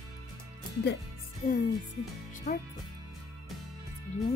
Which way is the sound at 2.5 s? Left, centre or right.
Left.